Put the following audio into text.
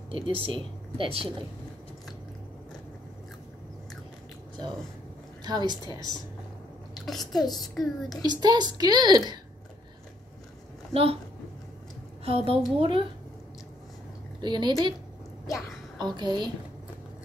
Did you see that chili? So, how is taste? It tastes good. It tastes good. No. How about water? Do you need it? Yeah. Okay.